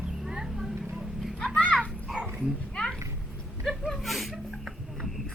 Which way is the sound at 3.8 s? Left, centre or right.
Centre.